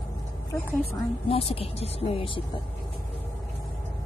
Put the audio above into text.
Okay, fine. No, it's okay. Just wear your seatbelt.